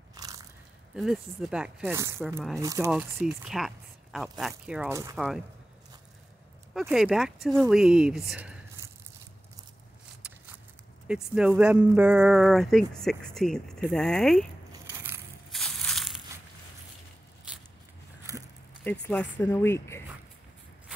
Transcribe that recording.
And this is the back fence where my dog sees cats out back here all the time. Okay, back to the leaves. It's November, I think, 16th today. It's less than a week.